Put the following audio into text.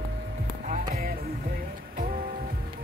I had a man.